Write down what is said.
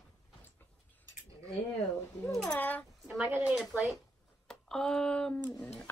Ew, dude. Yeah. Am I gonna need a plate?